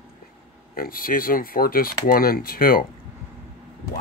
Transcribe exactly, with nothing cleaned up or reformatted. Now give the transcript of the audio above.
And Season four, Disc one and two.